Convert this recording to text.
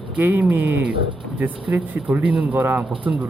게임이 이제 스크래치 돌리는 거랑 버튼.